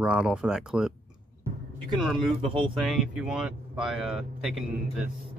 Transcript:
Rod off of that clip. You can remove the whole thing if you want by taking this